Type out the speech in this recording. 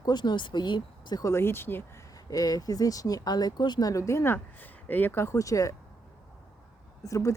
Кожного свої психологічні, фізичні, але кожна людина, яка хоче зробити.